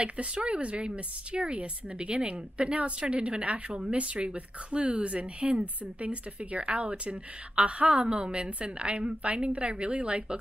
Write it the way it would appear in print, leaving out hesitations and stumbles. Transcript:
Like, the story was very mysterious in the beginning, but now it's turned into an actual mystery with clues and hints and things to figure out and aha moments. And I'm finding that I really like books.